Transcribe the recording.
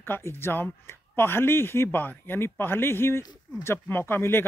का एग्ज़ाम पहली ही बार, यानी पहले ही जब मौका मिलेगा।